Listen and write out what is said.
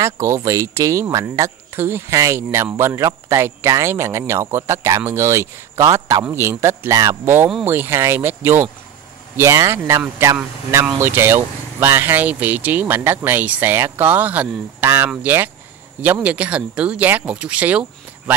Của vị trí mảnh đất thứ hai nằm bên góc tay trái màn ảnh nhỏ của tất cả mọi người, có tổng diện tích là 42 m², giá 550 triệu. Và hai vị trí mảnh đất này sẽ có hình tam giác, giống như cái hình tứ giác một chút xíu. Và